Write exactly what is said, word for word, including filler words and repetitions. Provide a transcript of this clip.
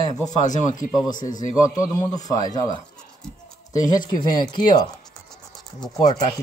É, vou fazer um aqui pra vocês verem, igual todo mundo faz, olha lá. Tem gente que vem aqui, ó. Eu vou cortar aqui.